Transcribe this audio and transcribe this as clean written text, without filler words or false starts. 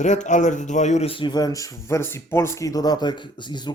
Red Alert 2 Yuri's Revenge w wersji polskiej, dodatek z instrukcją.